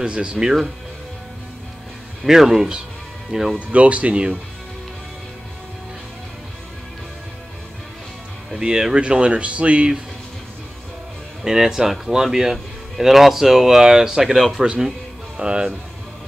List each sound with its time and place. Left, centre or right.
0.0 s speech: right
2.2 s speech: centre
3.7 s speech: right
8.5 s speech: centre
11.4 s speech: centre